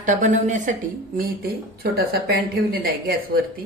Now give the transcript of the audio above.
नाश्ता बनवण्यासाठी मी इथे छोटासा पॅन ठेवलेला आहे गॅसवरती.